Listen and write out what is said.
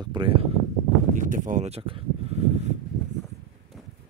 Buraya. İlk defa olacak.